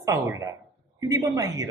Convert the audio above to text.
Paula, hindi ba mahirap?